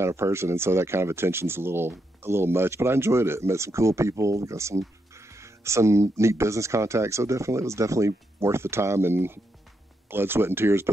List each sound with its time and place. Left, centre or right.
0.0 s speech: right